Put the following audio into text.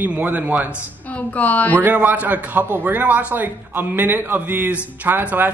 More than once. Oh God. We're going to watch a couple. We're going to watch like a minute of these Try Not to Laugh.